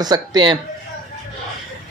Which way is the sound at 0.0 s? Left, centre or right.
Centre.